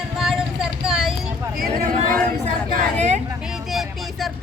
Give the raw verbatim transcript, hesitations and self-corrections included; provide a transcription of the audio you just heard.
വാഴും സർക്കാരിൽ, കേന്ദ്രം വാഴും സർക്കാരെ, B J P.